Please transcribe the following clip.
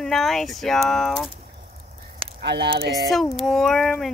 Nice, y'all. I love it. It's so warm and